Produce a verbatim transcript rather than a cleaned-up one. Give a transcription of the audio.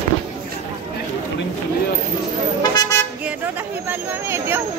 গেটত আহি পালো আমি, এতিয়া।